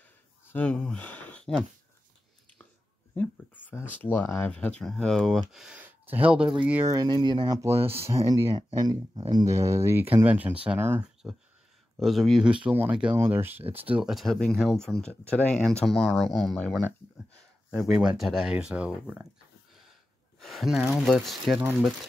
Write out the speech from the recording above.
So, yeah, Brickfest Live. That's right. So, it's held every year in Indianapolis, Indiana, in the convention center. So, those of you who still want to go, it's being held from today and tomorrow only. We went today, so we're not. Now let's get on with